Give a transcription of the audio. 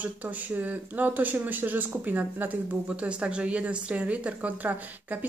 Że to się, no to się myślę, że skupi na tych dwóch, bo to jest tak, że jeden Sternritter kontra kapitan.